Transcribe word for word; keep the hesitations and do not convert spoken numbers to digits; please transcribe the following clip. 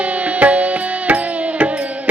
(no speech)